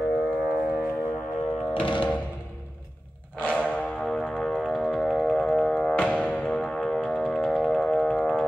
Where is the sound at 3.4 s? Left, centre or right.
Left.